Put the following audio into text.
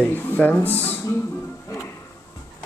A fence.